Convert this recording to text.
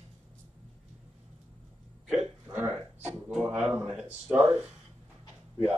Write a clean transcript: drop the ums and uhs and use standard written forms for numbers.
Okay. All right, so we'll go ahead. I'm going to hit start. We got